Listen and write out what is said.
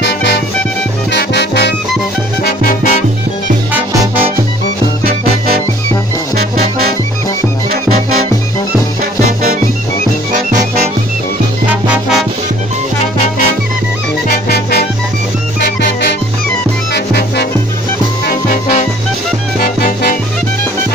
(no speech)